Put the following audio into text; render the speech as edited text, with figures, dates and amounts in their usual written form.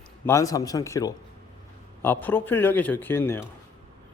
13,000km. 아, 프로필 여기 적혀 있네요.